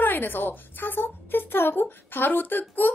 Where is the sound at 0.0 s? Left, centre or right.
Left.